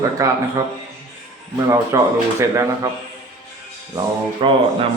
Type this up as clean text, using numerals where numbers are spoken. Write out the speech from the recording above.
อากาศนะครับ เมื่อเราเจาะรูเสร็จแล้วนะครับ เราก็นำ